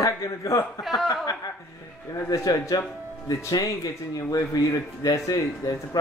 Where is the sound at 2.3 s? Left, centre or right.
Left.